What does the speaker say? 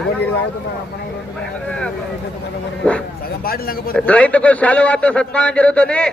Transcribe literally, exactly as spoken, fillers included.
రైతుకు శాలువాతో సత్మానం జరుగుతుంది.